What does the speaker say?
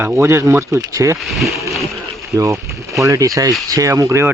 ઓજસ મરચું જ છે. જો ક્વોલિટી સાઇઝ છે અમુક રેવા.